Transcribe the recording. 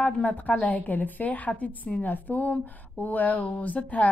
بعد ما تقلى هيك الفاح حطيت سنينه ثوم وزدتها.